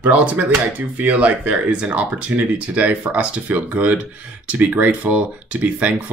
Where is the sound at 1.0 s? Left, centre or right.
Right.